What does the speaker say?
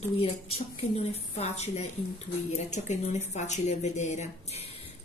Intuire ciò che non è facile intuire, ciò che non è facile vedere.